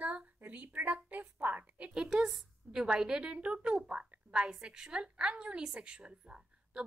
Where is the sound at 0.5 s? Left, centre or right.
Right.